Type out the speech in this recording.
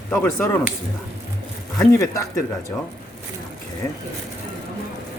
떡을 썰어 놓습니다. 한 입에 딱 들어가죠. 이렇게.